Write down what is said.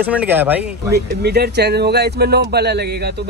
क्या है भाई? मीटर चेंज होगा, इसमें नॉब वाला लगेगा तो।